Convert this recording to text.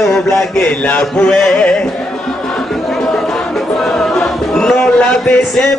Oblage la bue. No la bese.